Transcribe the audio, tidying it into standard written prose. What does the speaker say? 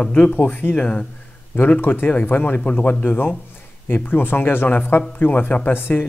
Deux profils de l'autre côté avec vraiment l'épaule droite devant. Et plus on s'engage dans la frappe, plus on va faire passer